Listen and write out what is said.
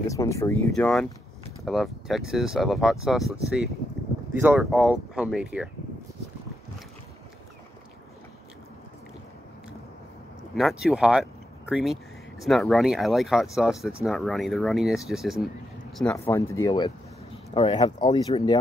This one's for you, John. I love Texas. I love hot sauce. Let's see. These are all homemade here. Not too hot, creamy. It's not runny. I like hot sauce that's not runny. The runniness just isn't, it's not fun to deal with. All right, I have all these written down.